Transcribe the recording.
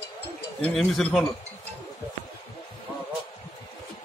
8 cell ఫోన్లు.